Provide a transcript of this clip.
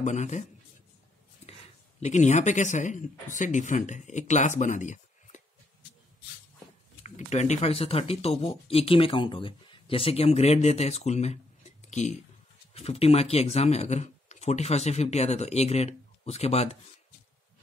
बनाते हैं, लेकिन यहाँ पे कैसा है उससे डिफरेंट है। एक क्लास बना दिया 25 से 30, तो वो एक ही में काउंट हो गए। जैसे कि हम ग्रेड देते हैं स्कूल में कि 50 मार्क की एग्जाम है, अगर 45 से 50 आता है तो ए ग्रेड, उसके बाद।